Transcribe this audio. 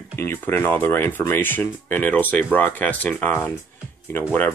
And you put in all the right information, and it'll say broadcasting on, you know, whatever.